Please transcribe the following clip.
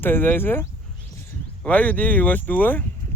થઈ જાય છે. વાયુ જેવી વસ્તુ હોય.